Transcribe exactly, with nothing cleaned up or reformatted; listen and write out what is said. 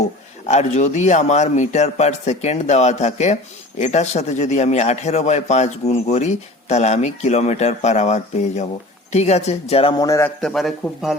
আর যদি আমার metre per second দেওয়া থাকে, এটার সাথে যদি আমি আঠেরো বাই পাঁচ গুণ করি, তাহলে আমি kilometre per hour পেয়ে যাব। ঠিক আছে? যারা মনে রাখতে পারে খুব ভালো।